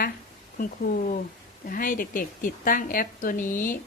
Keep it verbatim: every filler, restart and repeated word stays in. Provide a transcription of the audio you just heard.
คุณครูจะให้เด็กๆติดตั้งแอปตัวนี้